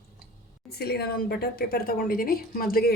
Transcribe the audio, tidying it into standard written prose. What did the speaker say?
ಇಲ್ಲಿ ನಾನೊಂದು butter paper ತೊಗೊಂಡಿದ್ದೀನಿ. ಮೊದಲಿಗೆ.